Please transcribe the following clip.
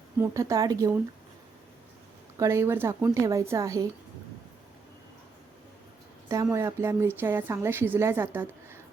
मोठं ताट घेऊन कढईवर झाकून ठेवायचं आहे. त्यामुळे आपल्या मिरच्या या चांगल्या शिजल्या जातात.